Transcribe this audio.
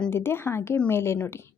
ಬಂದಿದೆ. ಹಾಗೆ ಮೇಲೆ ನೋಡಿ.